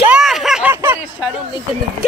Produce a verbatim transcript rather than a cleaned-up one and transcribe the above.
I'll put his channel link in the